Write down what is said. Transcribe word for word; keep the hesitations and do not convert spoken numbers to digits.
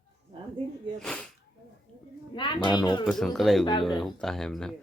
માનું ઓપરેશન કરાવ્યું છે, ઉતા હે એમને.